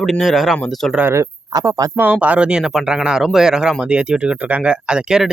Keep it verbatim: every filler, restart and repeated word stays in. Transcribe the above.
அப்படின்னு ரகுராம் வந்து சொல்றாரு. அப்போ பத்மாவும் பார்வதியும் என்ன பண்றாங்கன்னா ரொம்ப ரகுராம் வந்து ஏற்றி விட்டுக்கிட்டு இருக்காங்க. அதை கேட்டுட்டு.